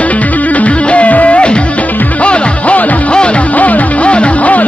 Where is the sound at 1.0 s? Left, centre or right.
Left.